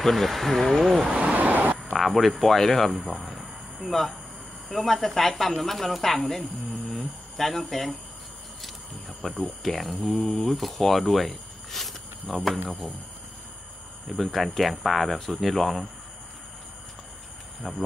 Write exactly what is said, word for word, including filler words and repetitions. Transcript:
เพิ่นก็โอ้ ปลาบ่ได้ปล่อยเลยครับบอกให้ มันบ่ ลงมาจะสายปั๊มน้ำมันมาลงสร้างหมดเลย อืม สายน้องแสง นี่ครับปลาดุกแกงอุ้ยปลาคอด้วย รอเบิ่งครับผม ให้เบิ่งการแกงปลาแบบสูตรในร้อง รับ